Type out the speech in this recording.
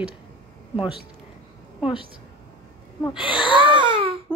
Mostra. Mostra. Mostra.